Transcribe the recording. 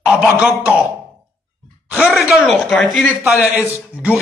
Ապագա կա։ Խռիկը լող կա, այդ 3 տարի էս գյուղի։